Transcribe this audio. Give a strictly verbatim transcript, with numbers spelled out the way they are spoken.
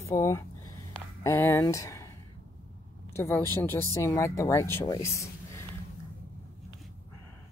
And Devotion just seemed like the right choice.